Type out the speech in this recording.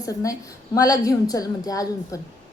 नाही, मला घेऊन चल म्हणते अजून पण.